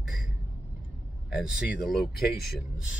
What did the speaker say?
And see the locations.